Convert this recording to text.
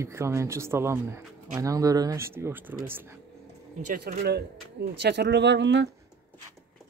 Kamenchi ustalar. Aynan do'ragini ishda yo'shtirasizlar. Necha turli bor bundan?